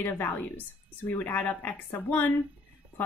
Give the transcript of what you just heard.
Values. So we would add up x sub 1 plus